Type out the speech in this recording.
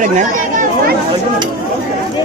नाही.